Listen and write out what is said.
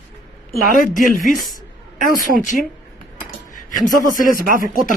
العريض ديال ال vis 1 سنتيم، 5.7 في القطر.